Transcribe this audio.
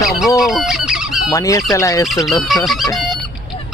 అబ్బో మనీ వేస్తే ఎలా వేస్తుండు.